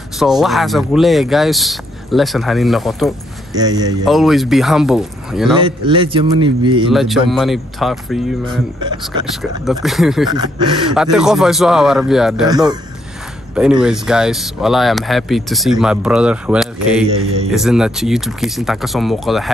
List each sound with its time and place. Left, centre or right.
0.2 s speech: centre
3.5 s a man's voice: centre
4.0 s speech: centre
5.6 s a man's voice: centre
6.9 s speech: centre
8.5 s a man's voice: centre
9.7 s speech: centre
10.3 s a man's voice: centre
11.0 s speech: centre
12.4 s a man's voice: centre